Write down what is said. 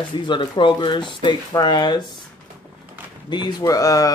These are the Kroger's steak fries. These were